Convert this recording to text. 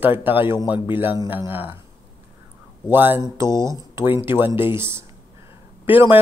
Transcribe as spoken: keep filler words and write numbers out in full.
Start na kayong magbilang ng uh, one to twenty-one days. Pero may